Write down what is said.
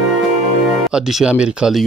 አዲሱ የአሜሪካ ልዩ